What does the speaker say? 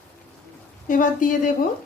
এবার দিয়ে দেব।